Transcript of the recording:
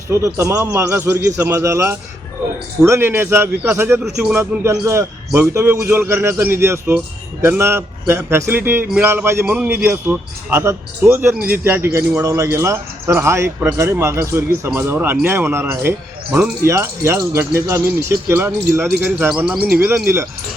असतो तो तमाम मागासवर्गीय समाजाला पुढं नेण्याचा, विकासाच्या दृष्टिकोनातून त्यांचं भवितव्य उज्ज्वल करण्याचा निधी असतो. त्यांना फॅसिलिटी मिळायला पाहिजे म्हणून निधी असतो. आता तो जर निधी त्या ठिकाणी वळवला गेला तर हा एक प्रकारे मागासवर्गीय समाजावर अन्याय होणार आहे. म्हणून या या घटनेचा आम्ही निषेध केला आणि जिल्हाधिकारी साहेबांना आम्ही निवेदन दिलं.